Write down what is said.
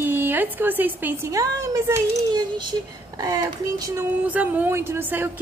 E antes que vocês pensem, ai, mas aí o cliente não usa muito, não sei o quê.